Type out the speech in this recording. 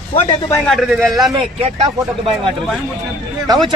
Photo எடுத்து பயம் காட்டுறது. இது எல்லாமே கேட்டா போட்டோ எடுத்து பயம் காட்டுறது. தமிழ்.